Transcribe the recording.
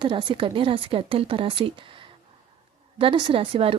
రాశి కన్యరాశికి అత్యల్ప రాశి. ధనుసు రాశి వారు.